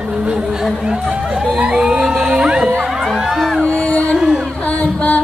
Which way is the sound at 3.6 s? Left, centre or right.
Centre.